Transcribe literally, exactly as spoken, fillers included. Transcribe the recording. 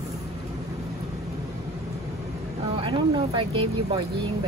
Oh, I don't know if I gave you bò viên.